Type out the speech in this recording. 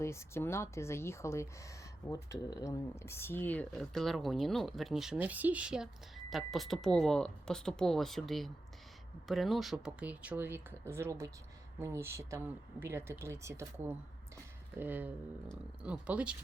З кімнати заїхали от всі пеларгонії. Ну, верніше, не всі ще. Так, поступово, поступово сюди переношу, поки чоловік зробить мені ще там біля теплиці таку, ну, полички.